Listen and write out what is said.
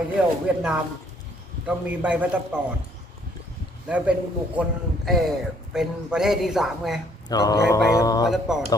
เที่ยวเวียดนาม ต้องมีใบพาสปอร์ต แล้วเป็นบุคคลเป็นประเทศที่สามไงต้องใช้ใบพาสปอร์ต